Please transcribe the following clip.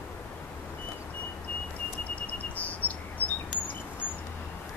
(no speech)